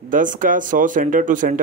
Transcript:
10 का 100 centre to centre.